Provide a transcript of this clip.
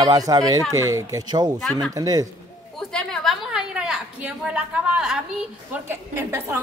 Va a saber que show, ¿sí me entendés? Usted me vamos a ir allá. ¿Quién fue la acabada? A mí, porque empezaron.